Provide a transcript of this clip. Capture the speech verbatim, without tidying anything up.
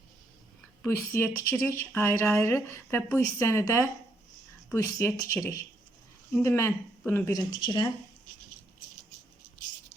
Bu hissəyə tikirik ayrı-ayrı və bu hissəni də bu hissəyə tikirik. İndi mən bunun birini tikirəm.